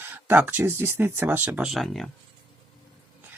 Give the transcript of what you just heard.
Так, чи здійсниться ваше бажання?